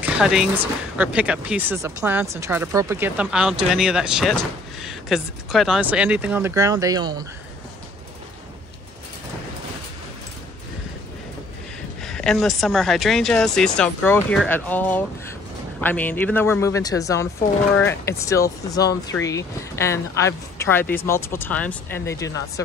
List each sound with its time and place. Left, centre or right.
0.0 s a sound: centre
0.9 s speech: centre
12.0 s speech: centre